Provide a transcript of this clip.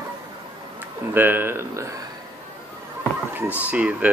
And then you can see